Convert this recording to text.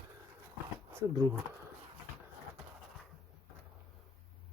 Це друга.